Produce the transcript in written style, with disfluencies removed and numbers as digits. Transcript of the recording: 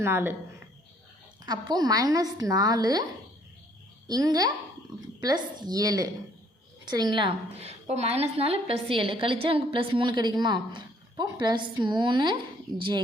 4. அப்போது -4, இங்கே +7. சரிங்களா? இப்போ -4 +7 கழிச்சா நமக்கு +3 கிடைக்குமா? இப்போது +3 ஜே.